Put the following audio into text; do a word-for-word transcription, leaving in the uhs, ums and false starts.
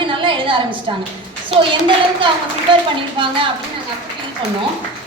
நல்லா எழுத ஆரம்பிச்சிட்டாங்க. ஸோ எந்த அளவுக்கு அவங்க ப்ரிப்பேர் பண்ணியிருப்பாங்க அப்படின்னு நாங்கள் அப்போ ஃபீல் பண்ணோம்.